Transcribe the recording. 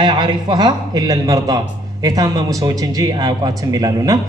يعرفها إلا المرضى፣ የታመሙ ሰዎች እንጂ አያውቋትም ይላሉና።